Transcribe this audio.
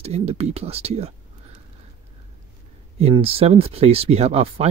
In the B plus tier. In 7th place, we have our